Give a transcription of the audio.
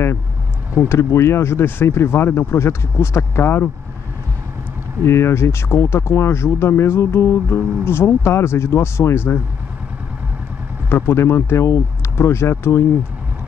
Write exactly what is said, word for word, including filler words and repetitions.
Contribuir, a ajuda é sempre válida, é um projeto que custa caro e a gente conta com a ajuda mesmo do, do, dos voluntários, aí, de doações, né? Para poder manter o projeto em,